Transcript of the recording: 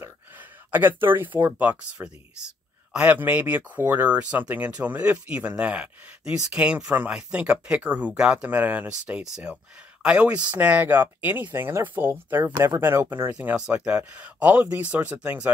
I got 34 bucks for these. I have maybe a quarter or something into them, if even that. These came from, I think, a picker who got them at an estate sale. I always snag up anything, and they're full. They've never been opened or anything else like that. All of these sorts of things.